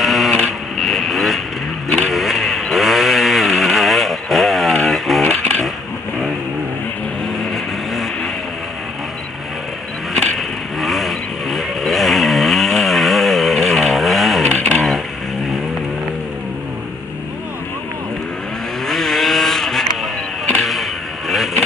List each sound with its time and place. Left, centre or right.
0.0 s printer: centre
0.4 s vehicle: centre
7.5 s vehicle: centre
10.1 s vehicle: centre
14.5 s a sound: centre
18.9 s vehicle: centre